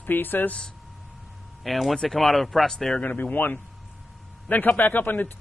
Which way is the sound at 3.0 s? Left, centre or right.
Left.